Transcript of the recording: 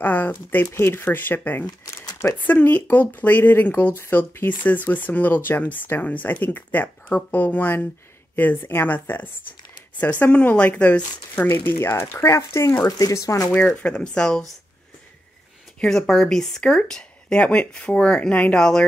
they paid for shipping. But some neat gold-plated and gold-filled pieces with some little gemstones. I think that purple one is amethyst. So someone will like those for maybe crafting, or if they just want to wear it for themselves. Here's a Barbie skirt. That went for $9.